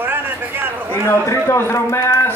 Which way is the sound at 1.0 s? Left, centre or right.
Left.